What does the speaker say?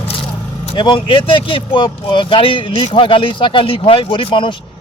এবং এতে কি গাড়ি লিক হয়, গাড়ি চাকা লিক হয়, গরিব মানুষ।